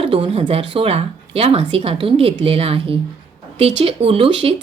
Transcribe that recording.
2016 या मासिकातून घेतलेला आहे. तिची उलुशी.